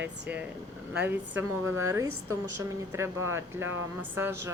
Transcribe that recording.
Навіть замовила рис, тому що мені треба для масажу.